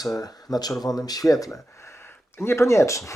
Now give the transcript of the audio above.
Na czerwonym świetle. Niekoniecznie.